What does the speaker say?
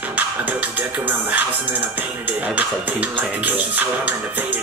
I built a deck around the house and then I painted it. I just like beat change. So I renovated.